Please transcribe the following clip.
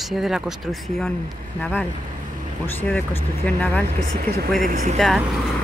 Museo de la Construcción Naval. Museo de Construcción Naval que sí que se puede visitar.